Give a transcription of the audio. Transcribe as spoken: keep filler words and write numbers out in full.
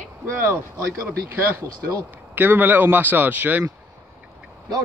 Well, I gotta be careful still. Give him a little massage, James. No.